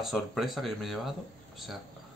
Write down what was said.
Sorpresa que yo me he llevado, o sea.